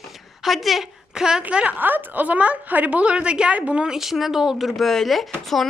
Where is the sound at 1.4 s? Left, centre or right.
Right.